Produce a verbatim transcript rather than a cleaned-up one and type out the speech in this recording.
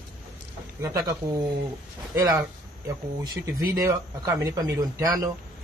Nataka ku hela ya kushuti video, akawa amenipa milioni tano.